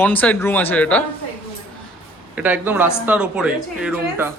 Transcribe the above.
Front side room আছে এটা, এটা একদম রাস্তার ওপরেই এই রুমটা।